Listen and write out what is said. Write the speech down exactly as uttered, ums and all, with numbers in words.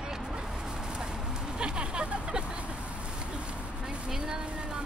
Ngayon na lang nalaman.